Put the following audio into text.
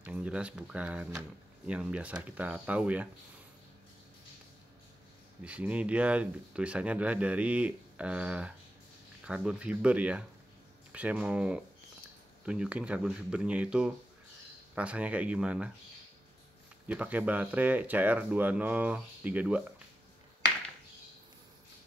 Yang jelas bukan yang biasa kita tahu ya. Di sini dia tulisannya adalah dari carbon fiber ya. Saya mau tunjukin carbon fibernya itu rasanya kayak gimana. Dia pakai baterai CR2032.